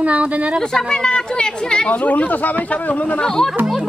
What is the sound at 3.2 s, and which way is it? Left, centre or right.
Speech, centre.